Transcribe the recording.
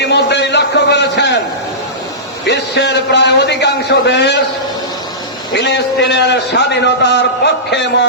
ইতিমধ্যেই লক্ষ্য করেছেন, বিশ্বের প্রায় অধিকাংশ দেশ ফিলিস্তিনের স্বাধীনতার পক্ষে।